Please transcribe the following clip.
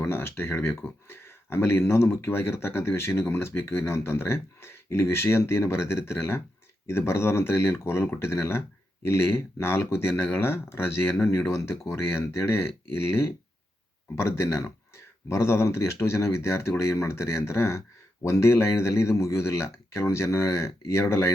ಅಷ್ಟೇ ಹೇಳಬೇಕು. ಆಮೇಲೆ ಇನ್ನೊಂದು ಮುಖ್ಯವಾಗಿರ್ತಕ್ಕಂಥ ವಿಷಯನ ಗಮನಿಸಬೇಕು ಏನು ಅಂತಂದರೆ, ಇಲ್ಲಿ ವಿಷಯ ಅಂತ ಏನು ಬರೆದಿರ್ತೀರಲ್ಲ, ಇದು ಬರೆದ ನಂತರ ಇಲ್ಲಿ ಕೋಲನ್ ಕೊಟ್ಟಿದ್ದೀನಲ್ಲ, ಇಲ್ಲಿ 4 ದಿನಗಳ ರಜೆಯನ್ನು ನೀಡುವಂತೆ ಕೋರಿ ಅಂತೇಳಿ ಇಲ್ಲಿ ಬರೆದೇನೆ ನಾನು. ಬರೆದಾದ ನಂತರ ಎಷ್ಟೋ ಜನ ವಿದ್ಯಾರ್ಥಿಗಳು ಏನು ಮಾಡ್ತಾರೆ ಅಂದ್ರೆ, ಒಂದೇ ಲೈನ್ದಲ್ಲಿ ಇದು ಮುಗಿಯೋದಿಲ್ಲ. ಕೆಲವೊಂದು ಜನ 2 ಲೈನ್.